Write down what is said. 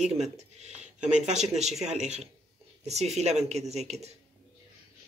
يجمد، فما ينفعش تنشفيه على الآخر، تسيبي فيه لبن كده زي كده.